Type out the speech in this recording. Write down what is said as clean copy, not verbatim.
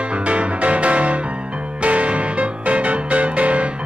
(no speech)